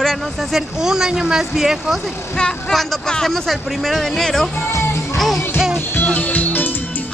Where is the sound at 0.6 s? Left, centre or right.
Centre.